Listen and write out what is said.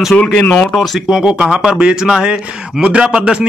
के नोट और सिक्कों को कहां पर बेचना है, मुद्रा प्रदर्शनी।